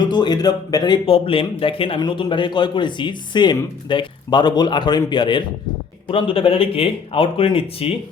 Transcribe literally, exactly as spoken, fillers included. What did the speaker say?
যেহেতু এই দুটো ব্যাটারি প্রবলেম, দেখেন আমি নতুন ব্যাটারি ক্রয় করেছি, সেম দেখ বারো ভোল্ট আঠারো এম্পিয়ারের। পুরান দুটো ব্যাটারিকে আউট করে নিচ্ছি।